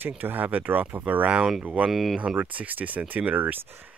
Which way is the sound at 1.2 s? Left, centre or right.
Right.